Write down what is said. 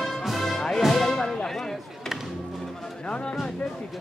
Ahí, ahí, ahí, Varela, Juan. No, no, no, ese es el sitio.